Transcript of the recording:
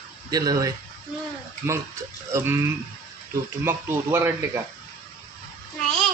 दिलं होय? मग तू वरडले का? नाही.